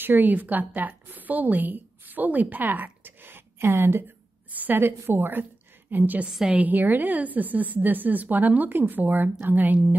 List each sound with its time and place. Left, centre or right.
0.0 s a woman's voice: right
4.5 s a woman's voice: right
6.2 s a woman's voice: centre
6.5 s a woman's voice: right